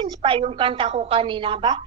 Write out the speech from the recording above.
Pa yung kanta ko kanina ba?